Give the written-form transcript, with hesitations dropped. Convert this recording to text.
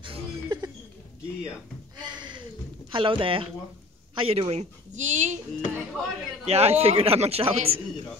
G. Hello there. How you doing? J. Yeah, I figured that much out. I då.